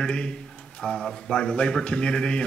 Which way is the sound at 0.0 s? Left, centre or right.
Left.